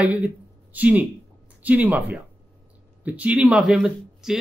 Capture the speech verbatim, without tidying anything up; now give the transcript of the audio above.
कि चीनी चीनी माफिया, तो चीनी माफिया में।